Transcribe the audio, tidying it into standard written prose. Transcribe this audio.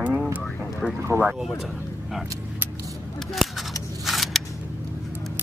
And physical One more time. All right.